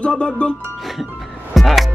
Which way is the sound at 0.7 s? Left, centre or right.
Centre.